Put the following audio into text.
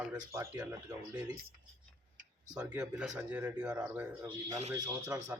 Congress party అన్నట్టుగా ఉండేది. స్వర్గీయ బిల్ల సంజయ్ రెడ్డి గారు 40 సంవత్సరాలు.